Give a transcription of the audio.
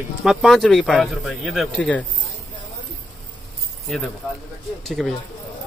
मात्र 5 रुपए की पायल। 5 रुपए। ये देखो। ठीक है, ये देखो। ठीक है भैया।